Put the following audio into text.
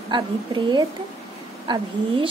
अभिप्रेत, अभीष्ट।